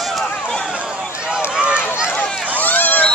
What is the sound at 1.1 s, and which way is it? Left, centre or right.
Run, centre.